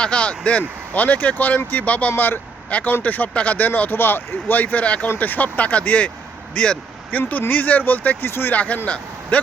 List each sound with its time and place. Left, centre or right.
0.0 s speech: left
2.6 s speech: left
3.8 s speech: left
5.0 s speech: left
7.2 s speech: left
8.2 s speech: left
8.5 s speech: left